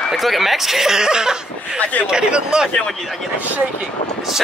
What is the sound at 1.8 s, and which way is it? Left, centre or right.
Speech, left.